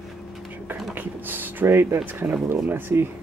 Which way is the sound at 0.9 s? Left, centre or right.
Right.